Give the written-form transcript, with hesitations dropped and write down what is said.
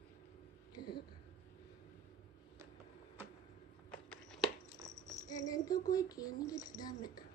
ねえねえ、どこ行きよ、逃げちゃダメ。